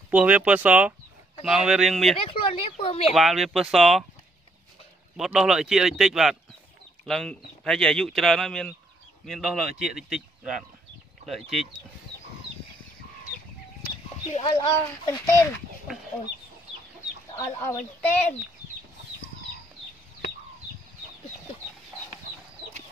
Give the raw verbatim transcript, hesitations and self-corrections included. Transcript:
ពោះវាពណ៌ស ខ្នងវារាងមាស វាខ្លួនវាពណ៌មាស ក្បាលវាពណ៌ស បត់ដោះលកជាតិតិចតិចបាទ ឡើងប្រហែលជាអាយុច្រើនហើយ មានមានដោះលកជាតិតិចតិចបាទ លកជីក ល្អល្អមែនទែនបងប្អូន ល្អល្អមែនទែន។